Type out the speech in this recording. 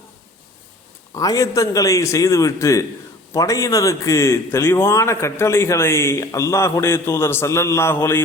ஆயத்தங்களை செய்துவிட்டு படையினருக்கு தெளிவான கட்டளைகளை அல்லாஹுடைய தூதர் ஸல்லல்லாஹு அலைஹி